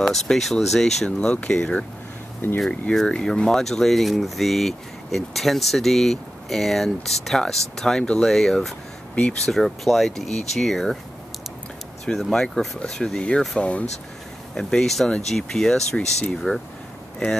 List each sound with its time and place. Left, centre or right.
0.0 s speech: centre
1.0 s speech: centre
2.4 s speech: left
3.1 s speech: centre
12.1 s speech: centre; by 13.8 s left
14.5 s speech: centre